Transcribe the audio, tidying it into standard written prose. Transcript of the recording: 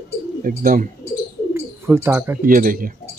एकदम फुल ताकत। ये देखिए।